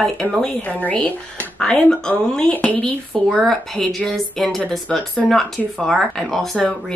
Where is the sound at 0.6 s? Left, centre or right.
Centre.